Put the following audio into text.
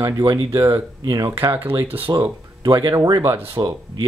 Do I need to, calculate the slope? Do I got to worry about the slope?